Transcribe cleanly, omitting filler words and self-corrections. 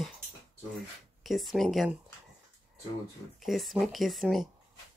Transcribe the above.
Kiss me again. Kiss me, kiss me.